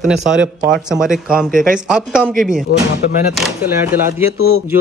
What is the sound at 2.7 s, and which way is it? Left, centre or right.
Speech, left.